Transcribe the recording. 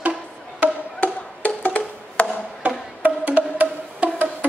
(no speech)